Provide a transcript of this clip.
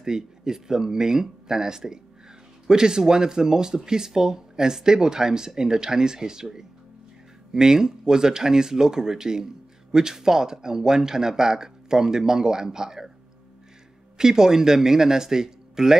Is the Ming Dynasty, which is one of the most peaceful and stable times in the Chinese history. Ming was a Chinese local regime which fought and won China back from the Mongol Empire. People in the Ming Dynasty.